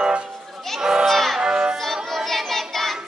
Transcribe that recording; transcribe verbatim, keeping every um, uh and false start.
Děcka, co budeme.